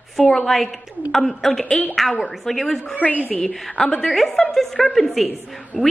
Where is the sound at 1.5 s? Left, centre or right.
Centre.